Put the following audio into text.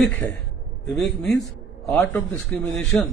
है। Vivek means art of discrimination.